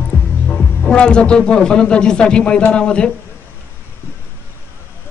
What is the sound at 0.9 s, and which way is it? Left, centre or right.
A woman's voice, centre.